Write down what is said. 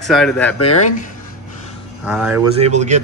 Side of that bearing, I was able to get